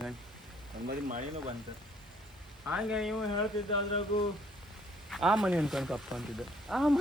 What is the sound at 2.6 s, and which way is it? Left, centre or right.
Speech, centre.